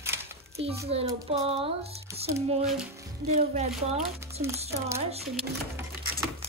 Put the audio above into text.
These little balls, some more little red balls, some stars, some.